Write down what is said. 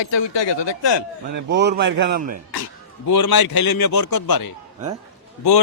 একটা উইটা গেছে, দেখতেন? মানে বউর মায়ের খান আপনি? বোর মায়ের খাইলে মিয়া বরকত বাড়ে। হ্যাঁ। বোর।